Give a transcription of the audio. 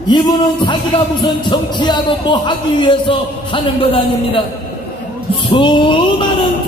이분은 자기가 무슨 정치하고 뭐 하기 위해서 하는 것 아닙니다. 수많은